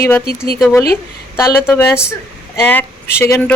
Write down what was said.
বা তিতলিকে বলি, তাহলে তো ব্যাস এক সেকেন্ড।